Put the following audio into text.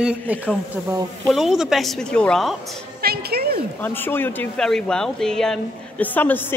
Absolutely comfortable. Well, all the best with your art. Thank you. I'm sure you'll do very well. The summer